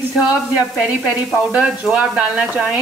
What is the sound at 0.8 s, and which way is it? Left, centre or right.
Speech, centre.